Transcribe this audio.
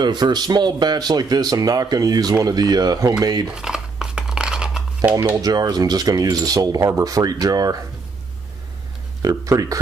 So for a small batch like this, I'm not going to use one of the homemade ball mill jars. I'm just going to use this old Harbor Freight jar. They're pretty